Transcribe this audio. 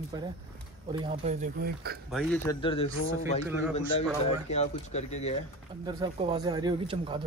पर है। और यहाँ पर देखो एक भाई ये चद्दर देखो भाई, कोई बंदा भी बैठ के यहाँ कुछ करके गया है। अंदर से आपको आवाजें आ रही होगी, चमका दो।